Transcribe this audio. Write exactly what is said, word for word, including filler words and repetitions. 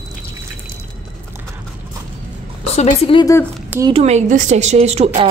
So basically the key to make this texture is to add